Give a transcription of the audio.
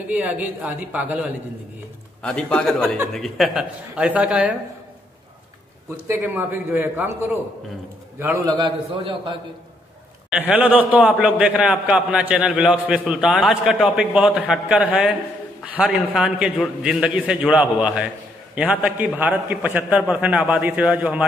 आगे आधी पागल वाली जिंदगी है। आधी पागल वाली जिंदगी। ऐसा का है? कुत्ते के माफिक जो है काम करो, झाड़ू लगा के सो जाओ खा के। हेलो दोस्तों, आप लोग देख रहे हैं आपका अपना channel vlogs with सुल्तान। आज का टॉपिक बहुत हटकर है, हर इंसान के जिंदगी से जुड़ा हुआ है। यहाँ तक कि भारत की 75% आबादी से जो हमारे।